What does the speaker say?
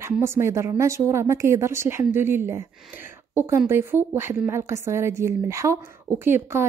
الحمص ما يضرناش وراه ما كيضرش الحمد لله. وكنضيفوا واحد المعلقة صغيرة ديال الملحة، وكيبقى.